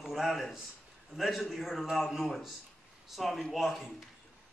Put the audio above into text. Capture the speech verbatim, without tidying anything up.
Corrales allegedly heard a loud noise, saw me walking.